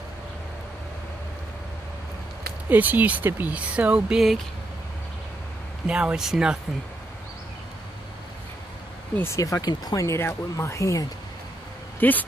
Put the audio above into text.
It used to be so big, now it's nothing. Let me see if I can point it out with my hand. This